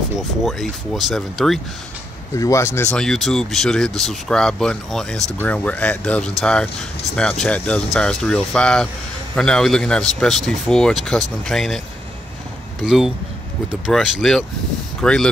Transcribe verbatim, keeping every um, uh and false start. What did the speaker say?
Four four eight four seven three. If you're watching this on YouTube, be sure to hit the subscribe button. On Instagram, we're at Dubs and Tires. Snapchat, Dubs and Tires three oh five. Right now, we're looking at a Specialty Forge custom painted blue with the brush lip. Great look.